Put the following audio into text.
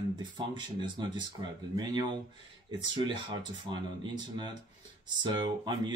The function is not described in manual. It's really hard to find on internet. So I'm